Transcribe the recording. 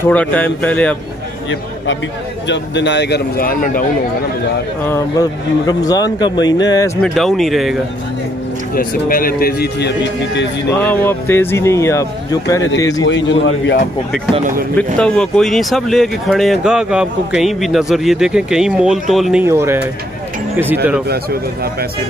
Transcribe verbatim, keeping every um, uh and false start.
थोड़ा टाइम पहले अब ये अभी जब दिन आएगा रमज़ान में डाउन होगा ना बाजार। हाँ, रमज़ान का महीना है, इसमें डाउन ही रहेगा। जैसे पहले तेज़ी थी, अभी इतनी तेज़ी नहीं। हाँ, वो अब तेज़ी नहीं है, अब जो पहले तेज़ी कोई जानवर भी आपको बिकता नजर नहीं बिकता हुआ कोई नहीं, सब लेके खड़े हैं। गाहक आपको कहीं भी नज़र, ये देखें कहीं मोल तोल नहीं हो रहा है किसी तरफ। ऐसे होता था पैसे।